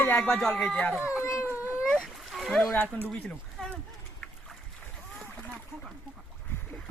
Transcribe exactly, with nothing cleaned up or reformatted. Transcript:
একবার জল খেয়েছে আর ওরা এখন ডুবিয়েছিল।